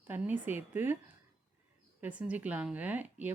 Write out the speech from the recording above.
தண்ணி சேர்த்து பிசைஞ்சிக்கலாங்க.